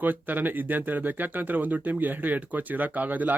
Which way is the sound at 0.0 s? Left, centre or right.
Right.